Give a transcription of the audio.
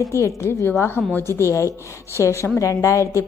2008-ൽ വിവാഹമോചിതയായി. ശേഷം 2000.